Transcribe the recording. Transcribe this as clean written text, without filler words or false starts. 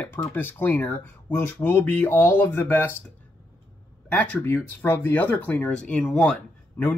Purpose cleaner, which will be all of the best attributes from the other cleaners in one. No